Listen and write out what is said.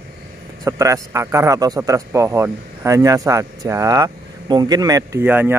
Stres akar atau stres pohon. Hanya saja mungkin medianya